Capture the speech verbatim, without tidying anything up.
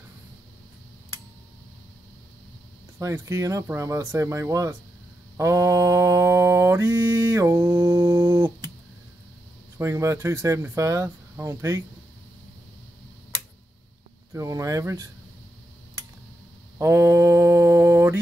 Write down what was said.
This thing's keying up around about seven, eight watts. Audio. Swinging about two seventy-five on peak. Still on average. Audio.